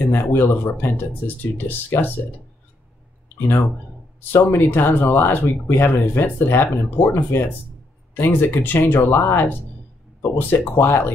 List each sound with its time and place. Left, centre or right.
0.1 s speech: left
3.3 s speech: left
10.7 s speech: left